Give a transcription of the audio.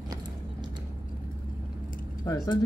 はい、30。